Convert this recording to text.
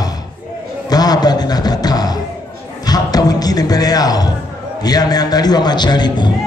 Baba, ninakataa. Hata wengine mbele yao yameandaliwa majaribu.